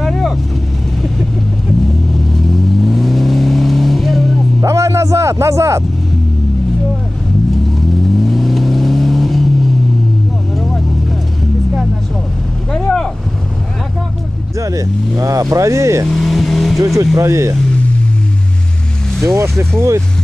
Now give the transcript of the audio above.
Давай назад, назад! Взяли правее, чуть-чуть правее. Все шлифует.